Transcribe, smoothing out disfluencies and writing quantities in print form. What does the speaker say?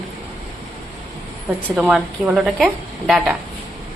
হচ্ছে তোমার কি বলো ওটাকে, ডাটা।